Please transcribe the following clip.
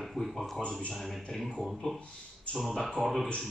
Per cui qualcosa bisogna mettere in conto. Sono d'accordo che su